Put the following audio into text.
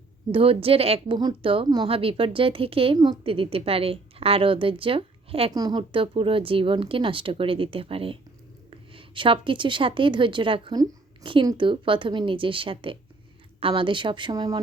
ধৈর্যের এক মুহূর্ত মহাবিপর্যয় থেকে মুক্তি দিতে পারে, আর অধৈর্য এক মুহূর্ত পুরো জীবনকে নষ্ট করে দিতে পারে। সব কিছুর সাথেই ধৈর্য রাখুন, কিন্তু প্রথমে নিজের সাথে। আমাদের সব সময় মনে